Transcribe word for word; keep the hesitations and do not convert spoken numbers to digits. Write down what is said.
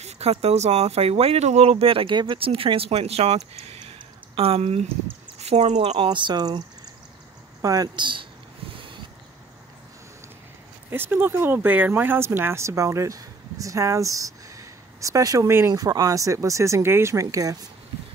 Cut those off. I waited a little bit. I gave it some transplant shock, um, formula also, but it's been looking a little bare. My husband asked about it because it has special meaning for us. It was his engagement gift.